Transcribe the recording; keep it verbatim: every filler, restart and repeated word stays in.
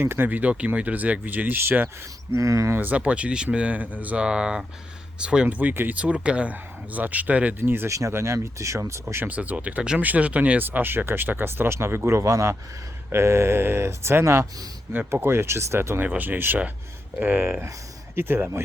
Piękne widoki, moi drodzy, jak widzieliście. Mm, Zapłaciliśmy za swoją dwójkę i córkę za cztery dni ze śniadaniami tysiąc osiemset złotych. Także myślę, że to nie jest aż jakaś taka straszna, wygórowana e, cena. Pokoje czyste to najważniejsze. E, I tyle, moi.